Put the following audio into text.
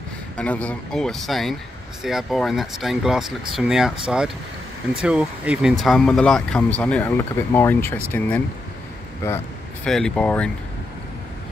And as I'm always saying, see how boring that stained glass looks from the outside. Until evening time when the light comes on, it'll look a bit more interesting then, but fairly boring.